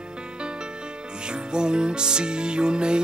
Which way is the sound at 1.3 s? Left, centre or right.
Right.